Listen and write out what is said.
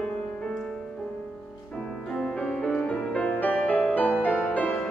(no speech)